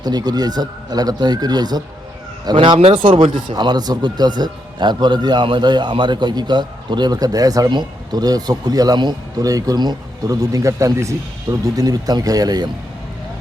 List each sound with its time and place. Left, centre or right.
0.0 s speech: right
2.4 s speech: right
3.5 s a man's voice: right
7.7 s speech: right
9.4 s speech: right
11.6 s speech: right